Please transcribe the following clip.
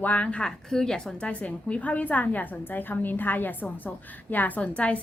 วางค่ะ คืออย่าสนใจเสียงวิพากษ์วิจารณ์ อย่าสนใจคำนินทา อย่าสนใจ